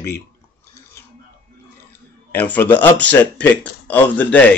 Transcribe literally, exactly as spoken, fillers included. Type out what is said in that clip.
And for the upset pick of the day,